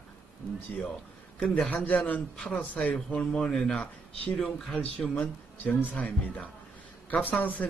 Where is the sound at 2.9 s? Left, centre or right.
Centre.